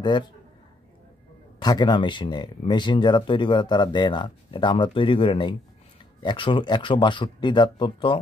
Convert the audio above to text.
থাকে না মেশিনে, মেশিন যারা তৈরি করে তারা দেয় না, এটা আমরা তৈরি করে নেই। 162 দাঁত পর্যন্ত।